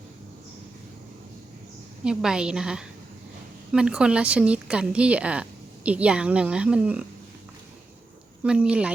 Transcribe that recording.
เนี่ยใบนะคะ มันคนละชนิดกันที่อีกอย่างหนึ่งนะมันมีหลาย